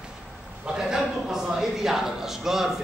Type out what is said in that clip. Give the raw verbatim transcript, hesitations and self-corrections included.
وكتبت قصائدي على الأشجار في.